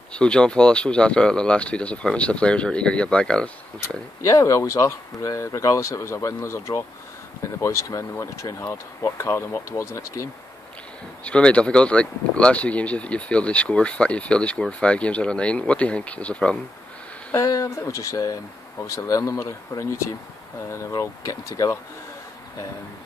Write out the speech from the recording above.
So John Paul, I suppose after the last two disappointments, the players are eager to get back at it on Friday. Yeah, we always are. Regardless if it was a win, lose or draw, I think the boys come in and want to train hard, work hard and work towards the next game. It's going to be difficult. Like last two games, you failed to score 5 games out of 9. What do you think is the problem? I think we're just obviously learning. We're a new team and we're all getting together.